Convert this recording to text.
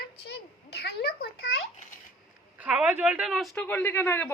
ঢাকনা কোথায়? খাওয়া জলটা নষ্ট করলি কেন আগে?